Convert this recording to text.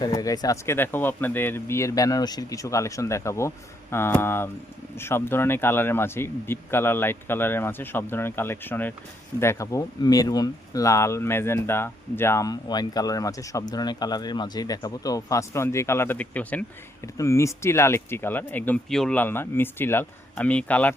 Guys, আজকে দেখাবো আপনাদের বিয়ের বেনারসির কিছু কালেকশন দেখাবো। সব ধরনের কালারের মাঝে, deep colour, light কালারের মাঝে সব ধরনের কালেকশনের দেখাবো। মেরুন, লাল, ম্যাজেন্ডা, জাম, ওয়াইন কালারের মাঝে সব ধরনের কালারের মাঝেই দেখাবো। তো ফার্স্ট ওয়ান যে কালারটা দেখতে পাচ্ছেন, এটা তো মিষ্টি লাল একটি কালার, একদম পিওর লাল না, মিষ্টি লাল। আমি কালার।